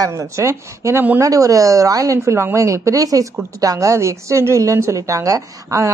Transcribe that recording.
இருந்துச்சு. ஏன்னா முன்னாடி ஒரு ராயல் என்ஃபீல்டு வாங்கும்போது எங்களுக்கு பெரிய சைஸ் கொடுத்துட்டாங்க, அது எக்ஸ்சேஞ்சும் இல்லைன்னு சொல்லிட்டாங்க. அதனால.